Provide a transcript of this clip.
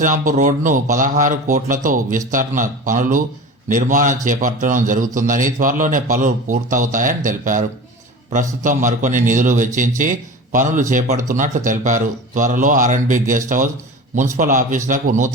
శ్రీరాంపూర్ రోడ్డును 16 కోట్లతో విస్తరణ పనులు నిర్మాణం చేపట్టడం జరుగుతుందని, త్వరలోనే పనులు పూర్తవుతాయని తెలిపారు. ప్రస్తుతం మరికొన్ని నిధులు వెచ్చించి పనులు చేపడుతున్నట్లు తెలిపారు. త్వరలో R&B guest house, municipal ఆఫీసులకు నూతన